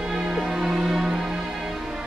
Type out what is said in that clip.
(no speech)